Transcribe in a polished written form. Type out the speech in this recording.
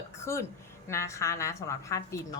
ขึ้นนะคะนะสำหรับธาตุดินเนาะ